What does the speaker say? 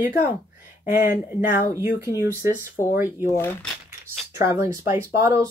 You go. And now you can use this for your traveling spice bottles.